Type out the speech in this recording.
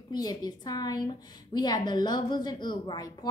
At this time, we have the Lovers and Upright.